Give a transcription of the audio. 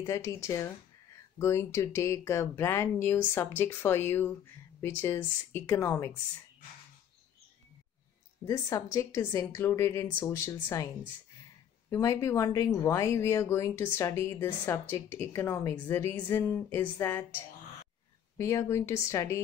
Geetha teacher going to take a brand new subject for you, which is economics. This subject is included in social science. You might be wondering why we are going to study this subject economics. The reason is that we are going to study